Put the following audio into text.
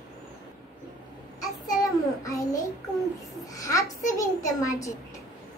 Assalamu alaikum, this is Hafsa bint Majid.